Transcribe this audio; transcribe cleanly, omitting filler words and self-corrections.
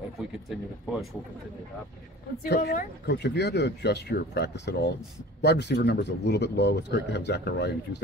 If we continue to push, we'll continue to happen. Let's do one more. Coach, have you had to adjust your practice at all? Wide receiver numbers a little bit low. It's great to have Zachariah and Juice.